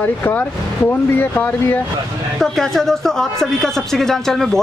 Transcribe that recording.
हमारी car, phone भी है, कार भी है। तो कैसे हो दोस्तों, आप सभी का सबसे के जान चैनल में बहुत।